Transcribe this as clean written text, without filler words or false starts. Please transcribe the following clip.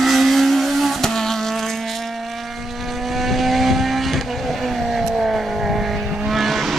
(no speech)